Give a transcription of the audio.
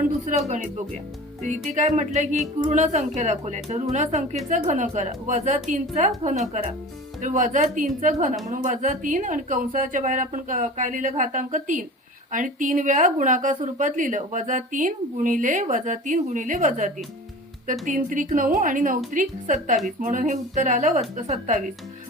दुसरं गणित बघूया. तर इथे काय म्हटलं, ही एक ऋण संख्या दाखवली, तर ऋण संख्येचा घन करा, वजा 3चा घन करा. तर वजा 3चा घन म्हणून वजा 3 आणि कंसाच्या बाहेर आपण काय लिहिलं, घातांक 3 आणि 3 वेळा गुणाकार स्वरूपात लिहिलं, वजा 3 गुणिले वजा 3 गुणिले वजा 3. तर 3 त्रिक 9 आणि 9 त्रिक 27, म्हणून हे उत्तर आलं 27.